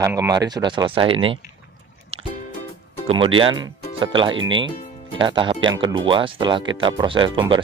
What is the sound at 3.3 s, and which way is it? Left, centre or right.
Speech, centre.